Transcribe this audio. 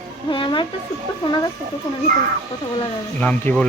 হ্যাঁ, আমার একটা ছোট্ট ফোন আছে, ছোট্ট ফোনের ভিতরে কথা বলা যাবে। নাম কি বল?